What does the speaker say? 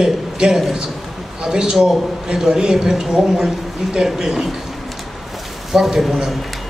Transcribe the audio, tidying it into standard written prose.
Gheremerț, aveți o pledoarie pentru omul interbelic, foarte bună.